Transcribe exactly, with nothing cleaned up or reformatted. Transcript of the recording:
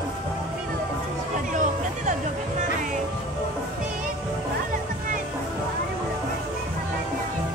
Joget tidak joget naik.